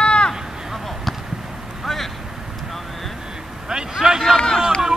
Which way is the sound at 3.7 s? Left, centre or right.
Right.